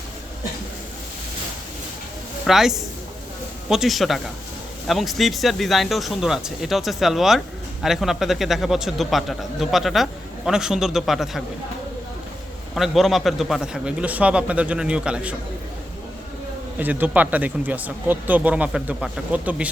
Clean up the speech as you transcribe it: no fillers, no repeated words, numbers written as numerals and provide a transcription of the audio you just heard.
Price 2500 টাকা। এবং স্লিভসের ডিজাইনটাও সুন্দর আছে। এটা হচ্ছে সালোয়ার। আর এখন আপনাদেরকে দেখাবো হচ্ছে দোপাট্টাটা। দোপাট্টাটা অনেক সুন্দর দোপাট্টা থাকবে, অনেক বড় মাপের দোপাট্টা থাকবে। এগুলো সব আপনাদের জন্য নিউ কালেকশন। এই যে দোপাট্টা দেখুন ভিউয়ার্সরা, কত বড় মাপের দোপাট্টা, কত বিশাল।